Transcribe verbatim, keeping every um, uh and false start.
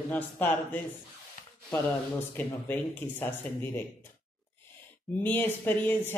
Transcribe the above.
Buenas tardes para los que nos ven quizás en directo. Mi experiencia.